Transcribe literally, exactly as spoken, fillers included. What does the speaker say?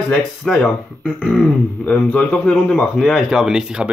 Lex, naja. ähm, soll ich noch eine Runde machen? Ja, ich glaube nicht. Ich habe